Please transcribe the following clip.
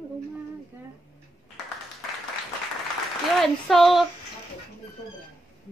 Umaga. Yun, so,